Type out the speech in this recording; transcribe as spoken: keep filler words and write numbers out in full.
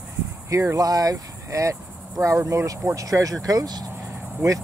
Here live at Broward Motorsports Treasure Coast with